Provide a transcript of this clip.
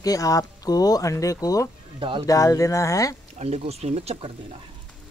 कि आपको अंडे को डाल देना है, अंडे को उसमें मिक्सअप कर देना है।